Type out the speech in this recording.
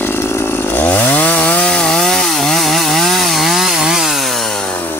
(no speech)